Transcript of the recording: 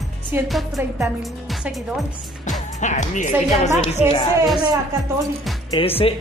130,000 seguidores. Ay, mi Se llama SRA Católica.